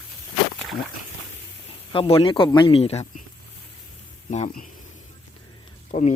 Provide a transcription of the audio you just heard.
ข้างบนนี้ก็ไม่มีนะครับ น้ำก็มี